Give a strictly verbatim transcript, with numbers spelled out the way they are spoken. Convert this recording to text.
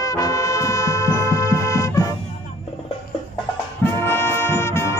(no speech)